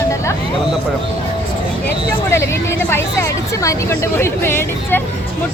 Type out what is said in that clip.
ഉണ്ടല്ലോ. ഇളന്തപ്പഴം. ഏറ്റവും കൂടുതൽ വീട്ടിൽ നിന്ന് പൈസ അടിച്ച് മാറ്റിക്കൊണ്ട് പോയി മേടിച്ച്.